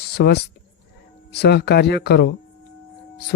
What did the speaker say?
સહકાર્ય કરો.